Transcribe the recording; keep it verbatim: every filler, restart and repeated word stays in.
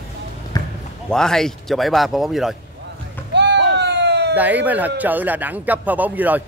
Quá hay cho bảy ba pha bóng vừa rồi. Đấy mới thật sự là đẳng cấp pha bóng vừa rồi.